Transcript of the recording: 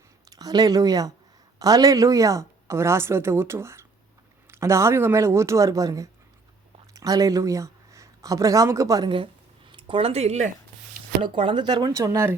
அல்லேலூயா, அல்லேலூயா. அவர் ஆசீர்வாதத்தை ஊற்றுவார். அந்த ஆவி உங்கள் மேலே ஊற்றுவார் பாருங்கள். அல்லேலூயா. அப்ரஹாமுக்கு பாருங்கள், குழந்தை இல்லை, உனக்கு குழந்தை தருவேன்னு சொன்னார்.